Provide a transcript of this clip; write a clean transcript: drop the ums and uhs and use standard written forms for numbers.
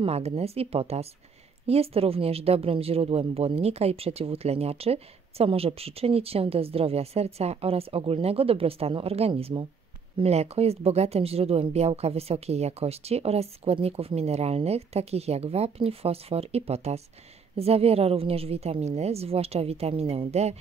Magnez i potas. Jest również dobrym źródłem błonnika i przeciwutleniaczy, co może przyczynić się do zdrowia serca oraz ogólnego dobrostanu organizmu. Mleko jest bogatym źródłem białka wysokiej jakości oraz składników mineralnych, takich jak wapń, fosfor i potas. Zawiera również witaminy, zwłaszcza witaminę D.